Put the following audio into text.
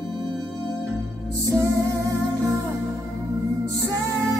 Sarah, Sarah.